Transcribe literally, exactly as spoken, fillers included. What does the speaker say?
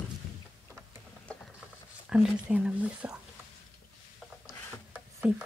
Understandably so.